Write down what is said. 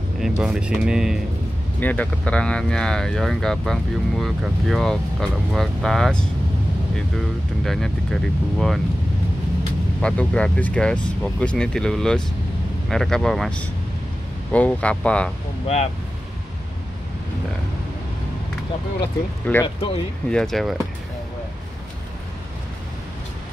Ini buang di sini. Ini ada keterangannya, ya gabang piumul gagyok. Kalau buang tas itu dendanya 3.000 won. Sepatu gratis guys, bagus nih dilulus. Merek apa mas? Oh, Kappa. Kombat. Ya. Siapa yang udah dul? Lihat. Iya cewek. Cewek.